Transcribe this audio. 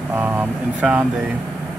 And found a